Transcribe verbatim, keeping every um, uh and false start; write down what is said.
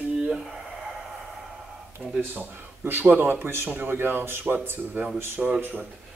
On descend. Le choix dans la position du regard, soit vers le sol, soit